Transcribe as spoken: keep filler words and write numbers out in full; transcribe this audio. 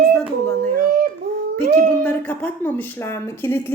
Dolanıyor. Peki bunları kapatmamışlar mı? Kilitli.